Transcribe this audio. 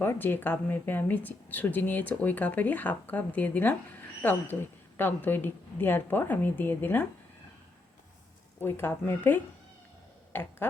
পর যে কাপ মেপে আমি সুজি নিয়েছি ওই কাপেরই হাফ কাপ দিয়ে দিলাম টক দই। টক দই দেওয়ার পর আমি দিয়ে দিলাম ওই কাপ মেপে 1 কাপ।